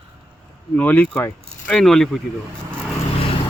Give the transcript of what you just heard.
নলি কয়, এই নলি পুঁতে দেবো।